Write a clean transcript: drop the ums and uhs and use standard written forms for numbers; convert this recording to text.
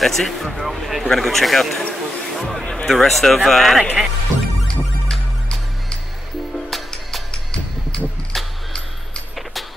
That's it. We're gonna go check out the rest of.